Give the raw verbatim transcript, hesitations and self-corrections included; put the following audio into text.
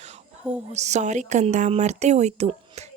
ಓಹ್ ಸಾರಿ ಕಂದ, ಮರ್ತೇ ಹೋಯ್ತು.